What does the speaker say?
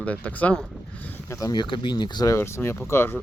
Так само. Я там є кабінник з реверсом, я покажу.